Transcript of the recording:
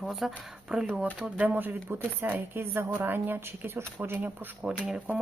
Загроза прильоту, де може відбутися якесь загорання чи якесь ушкодження, пошкодження, в якому.